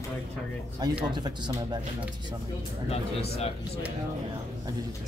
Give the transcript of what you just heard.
I use Bulk's effect to summon it back and not to summon. Not to sack. Yeah, I use it to.